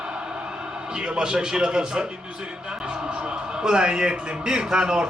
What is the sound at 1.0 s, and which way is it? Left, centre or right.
Speech, right.